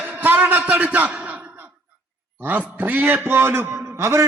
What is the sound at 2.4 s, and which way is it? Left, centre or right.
A man's voice, right.